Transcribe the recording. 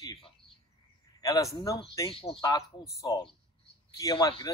Elas não têm contato com o solo, que é uma grande